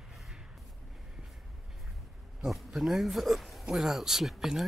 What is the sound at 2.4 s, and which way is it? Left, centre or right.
Speech, centre.